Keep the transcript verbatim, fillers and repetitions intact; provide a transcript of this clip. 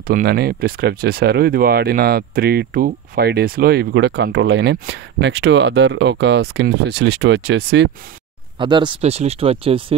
ఉందని ప్రిస్క్రైబ్ చేశారు. ఇది వాడిన three to five డేస్లో ఇవి కూడా కంట్రోల్ అయినాయి. నెక్స్ట్ అదర్ ఒక స్కిన్ స్పెషలిస్ట్ వచ్చేసి అదర్ స్పెషలిస్ట్ వచ్చేసి.